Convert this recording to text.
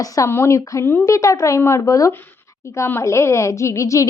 ರಸಮ್ಮು. ನೀವು ಖಂಡಿತ ಟ್ರೈ ಮಾಡ್ಬೋದು. ಈಗ ಮಳೆ ಜಿಡಿ ಜಿಡಿ.